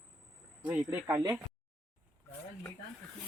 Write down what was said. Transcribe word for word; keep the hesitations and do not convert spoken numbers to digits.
इकडे एक काढले.